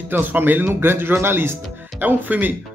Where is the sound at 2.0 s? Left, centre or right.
Right.